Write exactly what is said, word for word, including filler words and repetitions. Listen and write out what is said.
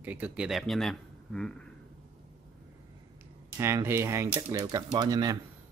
Cây cực kỳ đẹp nha anh em. Ừ. Hàng thì hàng chất liệu carbon nha anh em.